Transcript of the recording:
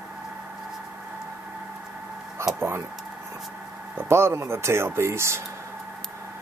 Up on the bottom of the tailpiece.